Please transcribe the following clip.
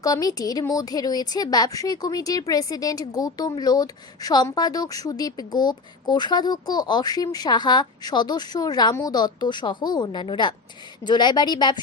কমিটির মধ্যে রয়েছে ব্যবসায়ী কমিটির প্রেসিডেন্ট গৌতম লোধ, সম্পাদক সুদীপ গোপ, কোষাধ্যক্ষ অসীম সাহা, সদস্য রামু দত্ত সহ অন্যান্যরা। জোলাইবাড়ি।